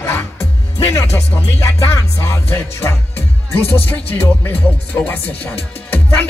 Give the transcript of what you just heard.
Me not just know me a dancehall veteran. Used to street out me house go a session. From